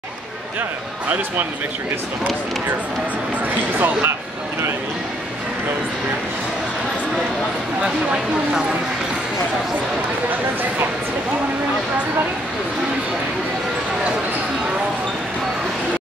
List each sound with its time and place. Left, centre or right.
3.7 s speech: right
7.8 s speech: centre